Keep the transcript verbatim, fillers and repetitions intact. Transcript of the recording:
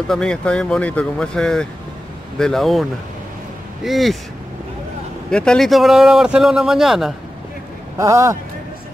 También está bien bonito, como ese de la una. Y ¿ya está listo para ver a Barcelona mañana? Ajá.